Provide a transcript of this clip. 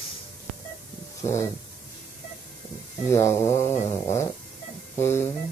It says yellow and white, blue.